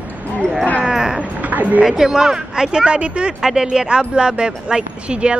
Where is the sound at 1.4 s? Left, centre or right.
Right.